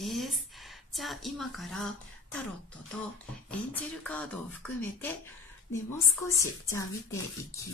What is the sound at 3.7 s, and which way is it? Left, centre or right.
Speech, centre.